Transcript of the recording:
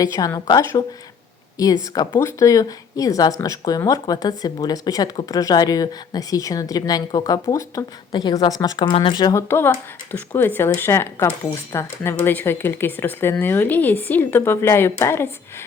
Гречану кашу із капустою і засмажкою морква та цибуля. Спочатку прожарюю насічену дрібненьку капусту, так як засмажка в мене вже готова, тушкується лише капуста. Невеличка кількість рослинної олії, сіль додаю, перець.